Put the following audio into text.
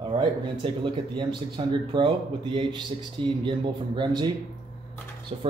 All right, we're going to take a look at the M600 Pro with the H16 gimbal from Gremsy. So